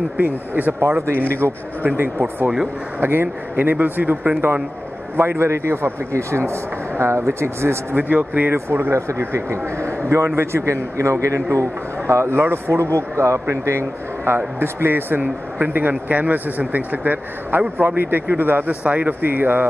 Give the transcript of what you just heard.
Pink is a part of the Indigo printing portfolio. Again, enables you to print on wide variety of applications which exist with your creative photographs that you're taking. Beyond which you can, get into a lot of photobook printing, displays and printing on canvases and things like that. I would probably take you to the other side of the